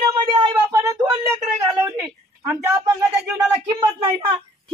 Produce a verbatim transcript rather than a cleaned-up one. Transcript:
मध्ये आई बापानं दोन लेकरं घालवली. आमच्या अपंगाच्या जीवनाला किंमत नाही ना.